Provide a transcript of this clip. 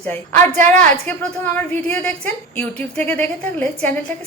চাই। আর যারা আজকে প্রথম আমার ভিডিও দেখছেন, ইউটিউব থেকে দেখে থাকলে চ্যানেলটাকে